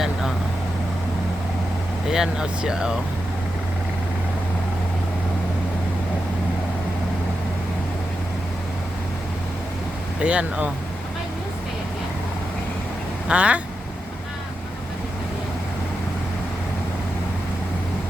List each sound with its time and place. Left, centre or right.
2.0 s speech: centre
10.2 s speech: right
13.2 s speech: right